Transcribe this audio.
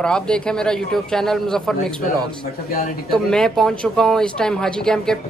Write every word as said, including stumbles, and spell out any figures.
और आप देखें मेरा YouTube channel Muzaffar mix vlogs. तो मैं पहुंच चुका हूं इस टाइम हाजी कैंप के।